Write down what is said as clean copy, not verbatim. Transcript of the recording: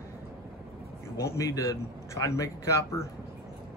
You want me to try to make a copper?